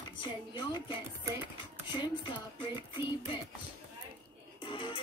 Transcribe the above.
And you'll get sick. Shrimps are pretty rich.